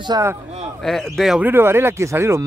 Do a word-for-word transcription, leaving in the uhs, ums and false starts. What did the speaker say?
Eh, de Obdulio Varela que salieron.